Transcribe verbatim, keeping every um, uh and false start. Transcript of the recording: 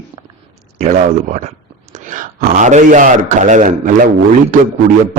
ஏழாவது பாடல். அறையார் கலகன், நல்லா ஒழிக்கக்கூடிய.